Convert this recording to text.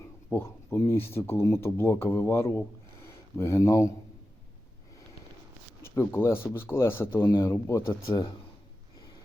По місцю коло мотоблока виварував, вигинав. Чепив колесо, без колеса то не робота, це.